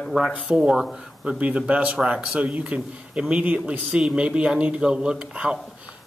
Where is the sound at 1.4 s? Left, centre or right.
Centre.